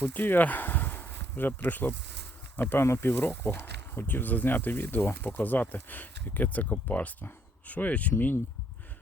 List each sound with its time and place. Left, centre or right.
0.0 s speech: left